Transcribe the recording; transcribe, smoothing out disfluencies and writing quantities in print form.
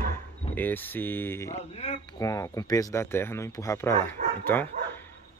Esse com o peso da terra não empurrar para lá. Então,